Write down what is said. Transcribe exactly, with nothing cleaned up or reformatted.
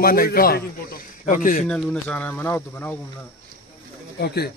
ꯃꯥꯟꯅꯩꯀꯣ? ꯑꯣꯀꯦ. ꯅꯨꯡꯁꯤꯅ ꯂꯨꯅ ꯆꯥꯟꯅ ꯃꯅꯥꯎ ꯃꯅꯥꯎꯒꯨꯝꯅ꯫ ꯑꯣꯀꯦ.